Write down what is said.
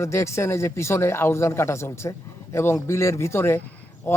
দেখছেন এই যে পিছনে আউশ ধান কাটা চলছে এবং বিলের ভিতরে।